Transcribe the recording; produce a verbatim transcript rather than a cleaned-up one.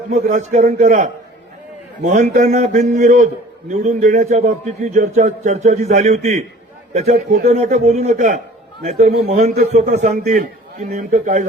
राजकारण करा. महंतांना बिनविरोध निवडून देण्याच्या बाबतीतली चर्चा चर्चा जी झाली होती, त्याच्यात खोटं नाटं बोलू नका, नाहीतर मग महंत स्वतः सांगतील की नेमकं काय.